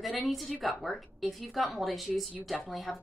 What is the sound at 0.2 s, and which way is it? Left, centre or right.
Speech, centre.